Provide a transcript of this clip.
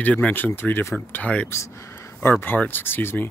You did mention three different types, or parts, excuse me.